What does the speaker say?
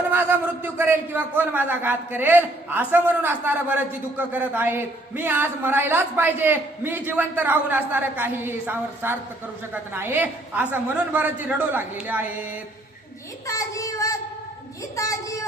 माझा मृत्यू करेल किंवा कोण माझा घात करेल, असं म्हणून असणारं भरतजी दुःख करत आहेत. मी आज मरायलाच पाहिजे, मी जिवंत राहून असणार काही सार्थ करू शकत नाही, असं म्हणून भरतजी रडू लागलेले आहेत. जिता जीव जिता जीव.